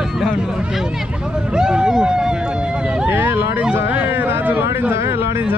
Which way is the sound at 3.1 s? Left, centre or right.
Right.